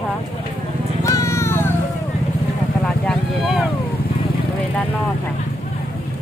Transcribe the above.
ค่ะ ตลาดยามเย็นค่ะ บริเวณด้านนอกค่ะ